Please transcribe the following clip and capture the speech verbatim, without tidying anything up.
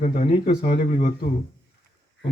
ಅನೇಕ ಶಾಲೆಗಳು ಇವತ್ತು.